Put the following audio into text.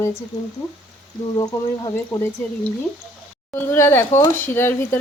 করেছে কিন্তু দু রকমের ভাবে করেছে রিমঝিম। বন্ধুরা দেখো শিরার ভিতরে।